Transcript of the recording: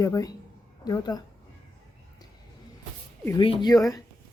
ભાઈ જોતા એ હુઈ ગયો હે.